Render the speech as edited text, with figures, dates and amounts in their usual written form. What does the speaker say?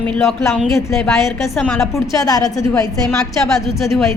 मी lock लावून घेतलंय बाहेर. कसं मला पुढच्या दाराचं धुवायचंय, मागच्या बाजूचं धुवायचं.